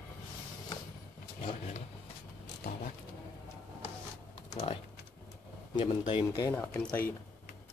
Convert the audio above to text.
Rồi, to quá. Rồi giờ mình tìm cái nào empty.